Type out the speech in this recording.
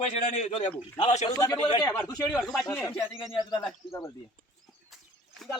કોઈ છેડે નહીં, જો લેબુ. ના, શેડું શેડું કે અડધું શેડ્યું, અડધું બાકી છે. સેટિંગ નહીં, આ તો લાગ, સીધા બલતી. સીધા.